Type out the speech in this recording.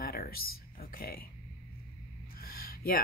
Letters. Okay. Yeah.